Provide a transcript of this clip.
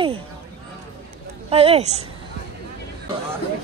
Like this.